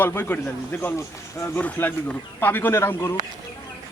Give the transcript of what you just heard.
গল্পই করে যাবি যে গল্প গরু ফ্লেকভি গরু পাবি কোন এরকম গরু।